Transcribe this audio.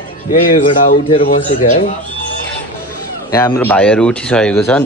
यही गोटा उठेर बसेको है। यहाँ हाम्रो भाइहरू उठिसकेको छन्।